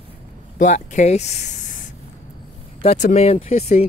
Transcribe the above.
Black case. That's a man pissing.